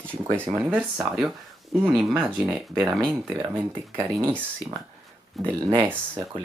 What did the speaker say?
25° anniversario, un'immagine veramente veramente carinissima del NES con